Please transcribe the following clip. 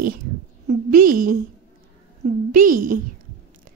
B, B.